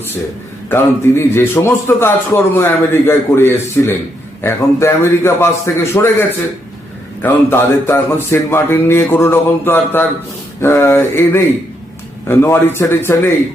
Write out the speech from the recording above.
কারণ তিনি যে সমস্ত কাজকর্ম আমেরিকায় করে এসেছিলেন, এখন তো আমেরিকা পাশ থেকে সরে গেছে। কারণ তাদের তো এখন সেন্ট মার্টিন নিয়ে কোনো রকম তো আর তার এ নেই, নেওয়ার ইচ্ছা টিচ্ছা নেই।